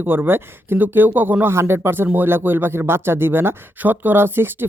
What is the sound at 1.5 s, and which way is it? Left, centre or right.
Speech, right.